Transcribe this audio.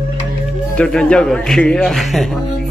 Rau rau ncauj kom khwv.